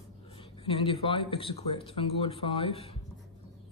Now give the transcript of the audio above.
هنا عندي 5 x squared، فنقول 5.